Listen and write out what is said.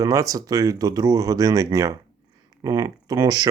11 до 2 години дня. Ну, тому що